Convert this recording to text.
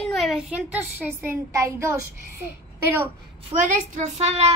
1962, pero fue destrozada.